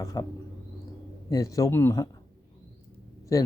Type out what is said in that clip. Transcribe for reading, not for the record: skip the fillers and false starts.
ครับ นี่ซุ้มฮะ เส้น